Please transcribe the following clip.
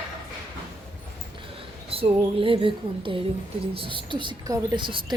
So ಹೋಗಲೇಬೇಕು ಅಂತ ಹೇಳಿ ಹೋಗ್ತಿದ್ದೀನಿ. ಸುಸ್ತು, ಸಿಕ್ಕಾಪಟ್ಟೆ ಸುಸ್ತು.